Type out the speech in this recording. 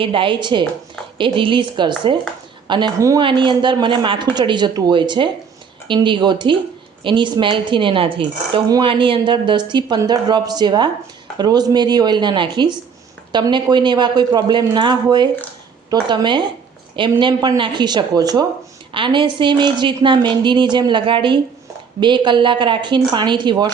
ડાય છે એ રિલીઝ કરશે. અને હું આની અંદર, મને માથું ચડી જતું હોય છે ઇન્ડિગોથી, એની સ્મેલથી ને એનાથી, તો હું આની અંદર 10થી 15 ડ્રોપ્સ જેવા રોઝમેરી ઓઇલના નાખીશ. તમને કોઈને એવા કોઈ પ્રોબ્લેમ ના હોય તો તમે એમનેમ પણ નાખી શકો છો. આને સેમ એ જ રીતના મહેંદીની જેમ લગાડી 2 કલાક રાખીને પાણીથી વોશ.